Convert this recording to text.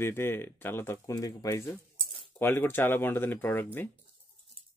అయితే చాలా తక్కువ ఉంది ప్రైస్, క్వాలిటీ కూడా చాలా బాగుంటుందండి ప్రోడక్ట్ది.